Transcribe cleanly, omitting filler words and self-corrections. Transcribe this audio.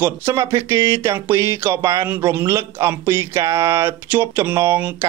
គត។ សមភាគីទាំងពីរក៏បានរំលឹកអំពីការភ្ជាប់ចំណង។